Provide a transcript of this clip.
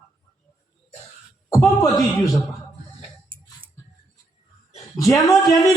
ખૂબ વધી ગયું છે. જેનો જેની.